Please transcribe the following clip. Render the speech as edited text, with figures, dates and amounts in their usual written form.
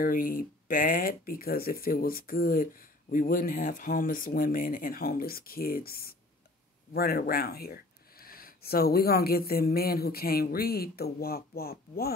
Bad, because if it was good, we wouldn't have homeless women and homeless kids running around here. So we're going to get them men who can't read the wop, wop, wop.